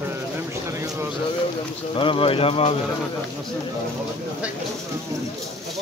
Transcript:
Ne müşteri gibi oldu. Merhaba İlhami abi. Merhaba, nasılsın?